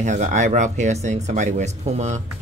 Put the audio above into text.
Has an eyebrow piercing. Somebody wears Puma.